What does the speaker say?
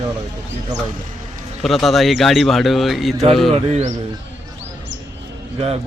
द्यावं लागतं एका बाईला. परत आता हे गाडी भाडं इथं. गाडी भाडे वेगळे.